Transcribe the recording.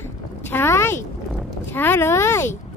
ใช่ ใช่เลย